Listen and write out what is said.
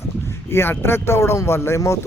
ఈ అట్రాక్ట్ అవ్వడం వల్ల ఏమవుతుంది?